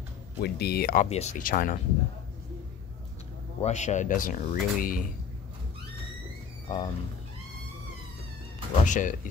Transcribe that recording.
Would be obviously China. Russia doesn't really, Russia.